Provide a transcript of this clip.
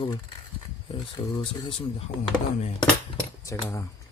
작업을 슬슬 했습니다. 하고 난 다음에 제가.